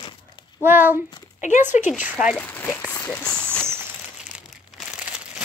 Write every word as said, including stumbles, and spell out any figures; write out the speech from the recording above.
Well, I guess we can try to fix this.